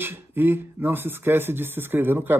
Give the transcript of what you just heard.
E não se esquece de se inscrever no canal.